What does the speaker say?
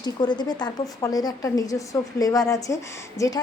করে দেবে। তারপর ফলের একটা নিজস্ব ফ্লেভার আছে যেটা।